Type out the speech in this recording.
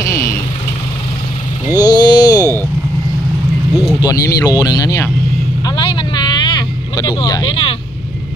โอ้โหตัวนี้มีโลนึงนะเนี่ย เอาไล่มันมา มันจะโดดด้วยนะ